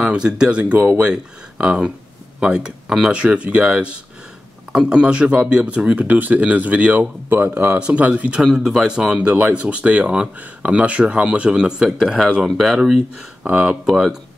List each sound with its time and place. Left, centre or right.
0.0 s speech: centre
0.7 s speech: right
1.0 s speech: centre
8.4 s speech: centre
12.4 s speech: centre
13.5 s speech: centre
13.8 s speech: centre